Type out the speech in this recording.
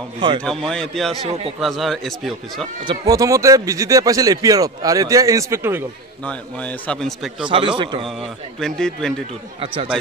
হয়, মই এতিয়া আছোঁ কোকৰাঝাৰ SP অফিচত। আচ্ছা, প্ৰথমতে বিজিতে পাইছিল APRত আৰু এতিয়া ইনস্পেক্টৰ হৈ গ'ল। নহয়, মই sub inspector. Sub inspector. 2022ত। আচ্ছা।